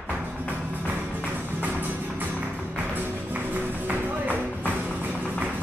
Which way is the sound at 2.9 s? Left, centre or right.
Right.